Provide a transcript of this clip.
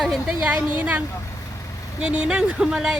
เห็นแต่ยายนี้นั่ง ยายนี้นั่งทำอะไร